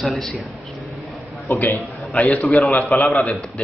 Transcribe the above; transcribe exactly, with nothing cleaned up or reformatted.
Salesianos. Ok, ahí estuvieron las palabras de, de